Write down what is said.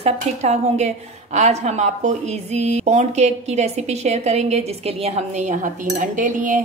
सब ठीक ठाक होंगे। आज हम आपको easy pound cake की रेसिपी शेयर करेंगे, जिसके लिए हमने यहाँ 3 अंडे लिए।